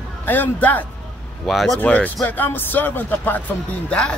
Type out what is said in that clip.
I am that. Wise What do you words. expect? I'm a servant apart from being that.